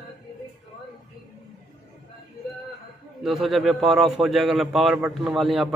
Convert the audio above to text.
दोस्तों जब ये पावर ऑफ हो जाएगा, पावर बटन वाली आप।